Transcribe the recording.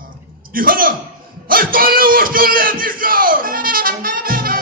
Dihana, hai, toarnã, ushule, ficior!